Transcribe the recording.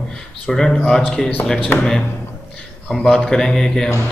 Student, आज के इस लेक्चर में हम बात करेंगे कि हम।